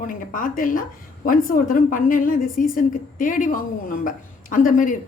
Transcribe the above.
நீங்கள் பார்த்தேன்னா ஒன்ஸ் ஒரு தரம் பண்ணேன்னா இது சீசனுக்கு தேடி வாங்குவோம் நம்ம, அந்த மாதிரி இருக்கும்.